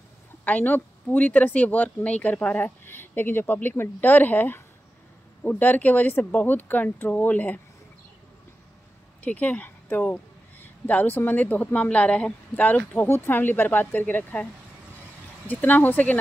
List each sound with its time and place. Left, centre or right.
0.5 s speech: left
2.8 s a sound: left
3.7 s speech: left
9.2 s speech: left